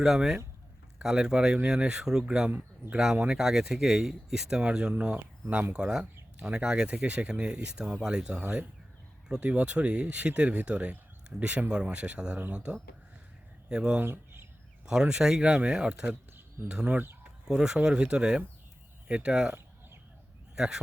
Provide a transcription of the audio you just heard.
গ্রামে কালেরপাড়া ইউনিয়নের সরুগ্রাম গ্রাম অনেক আগে থেকেই ইজতেমার জন্য নাম করা। অনেক আগে থেকে সেখানে ইজতেমা পালিত হয় প্রতি বছরই শীতের ভিতরে, ডিসেম্বর মাসে সাধারণত। এবং ভরণশাহী গ্রামে অর্থাৎ ধুনট পৌরসভার ভিতরে এটা এক।